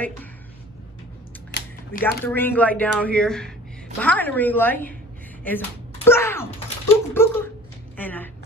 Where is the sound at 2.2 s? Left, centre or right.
Centre.